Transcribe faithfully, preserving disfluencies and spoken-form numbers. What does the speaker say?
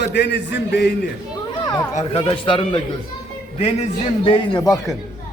Denizin beyni. Bak arkadaşlarım da görsün. Denizin beyni bakın.